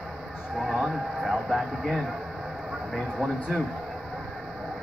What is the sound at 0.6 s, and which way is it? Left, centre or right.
Speech, centre.